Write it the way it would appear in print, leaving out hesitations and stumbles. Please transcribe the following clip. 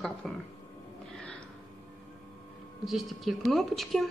Шкафом. Здесь такие кнопочки.